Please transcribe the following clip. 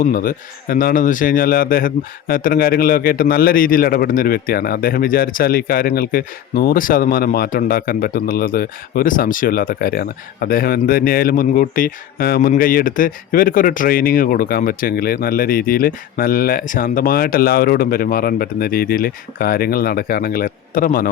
തോന്നുന്നത്. എന്താണെന്ന് വെച്ച് കഴിഞ്ഞാൽ അദ്ദേഹം അത്തരം കാര്യങ്ങളിലൊക്കെ ആയിട്ട് നല്ല രീതിയിൽ ഇടപെടുന്നൊരു വ്യക്തിയാണ്. അദ്ദേഹം വിചാരിച്ചാൽ ഈ കാര്യങ്ങൾക്ക് 100% മാറ്റം ഉണ്ടാക്കാൻ പറ്റുമെന്നുള്ളത് ഒരു സംശയമില്ലാത്ത കാര്യമാണ്. അദ്ദേഹം എന്ത് തന്നെയായാലും മുൻകൂട്ടി മുൻകൈയെടുത്ത് ഇവർക്കൊരു ട്രെയിനിങ് കൊടുക്കാൻ പറ്റുമെങ്കിൽ നല്ല രീതിയിൽ നല്ല ശാന്തമായിട്ട് എല്ലാവരോടും പെരുമാറാൻ പറ്റുന്ന രീതിയിൽ കാര്യങ്ങൾ നടക്കുകയാണെങ്കിൽ എത്ര.